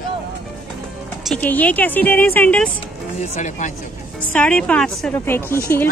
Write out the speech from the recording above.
ठीक है, ये कैसी दे रहे हैं सैंडल्स? ये 550। 550 रुपये की हील।